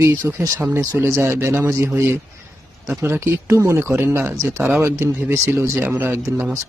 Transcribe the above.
চোখের সামনে চলে যায় বেনামাজি হয়ে। আপনারা কি একটু মনে করেন না যে তারাও একদিন ভেবেছিল যে আমরা একদিন নামাজ